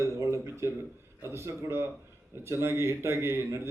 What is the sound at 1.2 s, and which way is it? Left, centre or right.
A man's voice, right.